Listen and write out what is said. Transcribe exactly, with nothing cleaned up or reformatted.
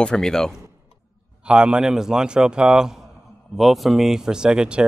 Vote for me, though. Hi, my name is Lontrell Powell. Vote for me for secretary.